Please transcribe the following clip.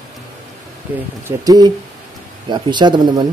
Oke, jadi nggak bisa teman-teman.